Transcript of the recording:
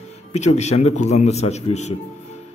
Birçok işlemde kullanılır saç büyüsü.